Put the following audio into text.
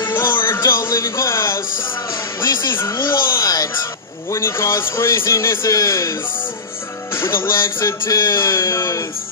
Or adult living class. This is what Winnicott's craziness is with the laxatives.